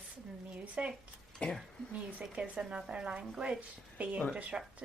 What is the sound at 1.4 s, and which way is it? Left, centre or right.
Speech, centre.